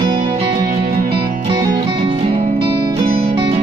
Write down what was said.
(no speech)